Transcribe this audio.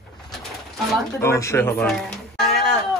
Unlock the door, Oh shit, hold on.